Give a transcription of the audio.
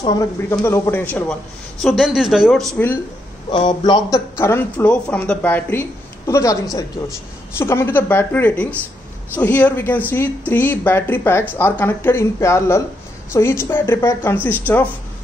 Transformer become the low potential one. So then these diodes will block the current flow from the battery to the charging circuits. So coming to the battery ratings, so here we can see three battery packs are connected in parallel. So each battery pack consists of